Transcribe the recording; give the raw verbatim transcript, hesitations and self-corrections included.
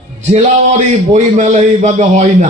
জেলাওয়ারি বই মেলা এইভাবে হয় না।